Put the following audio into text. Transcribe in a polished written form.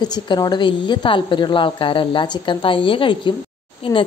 ചിക്കനോട് വലിയ താല്പര്യമുള്ള ആൾക്കാരല്ല, ചിക്കൻ തനിയെ കഴിക്കും. പിന്നെ